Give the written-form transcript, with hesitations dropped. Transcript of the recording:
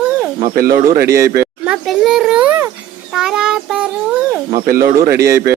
మా పిల్లోడు రెడీ అయిపోయాడు. మా పిల్లలు తారాపారు. మా పిల్లోడు రెడీ అయిపోయాడు.